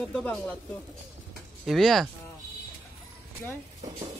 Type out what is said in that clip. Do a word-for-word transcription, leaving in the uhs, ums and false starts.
তো বাংলা তো। ইবিয়া।